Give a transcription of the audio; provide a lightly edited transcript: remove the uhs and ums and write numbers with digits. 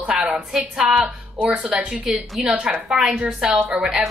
Clout on TikTok, or so that you could, you know, try to find yourself or whatever.